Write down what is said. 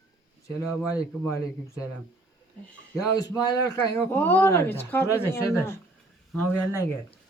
Selamun aleyküm, aleyküm selam. Ya İsmail Erkan yok mu buralarda? Oğlum hiç kadının Burada yanına. Sadaş. Ha, yanına gel.